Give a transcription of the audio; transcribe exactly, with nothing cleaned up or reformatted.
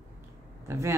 Tá vendo?